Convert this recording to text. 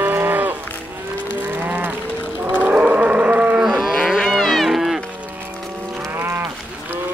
(no speech)